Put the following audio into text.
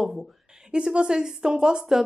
E se vocês estão gostando.